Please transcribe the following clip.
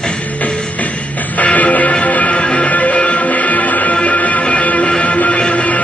(no speech)